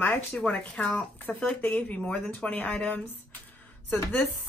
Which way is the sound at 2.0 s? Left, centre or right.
Centre.